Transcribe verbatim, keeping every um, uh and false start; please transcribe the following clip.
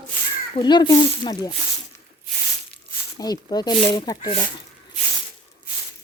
പുല്ല് പറിക്കാൻ മടിയാണ്. ഇപ്പോഴൊക്കെ എല്ലാവരും കട്ടിട.